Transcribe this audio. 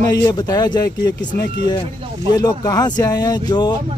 ये बताया जाए कि ये किसने किया है, ये लोग कहाँ से आए हैं जो।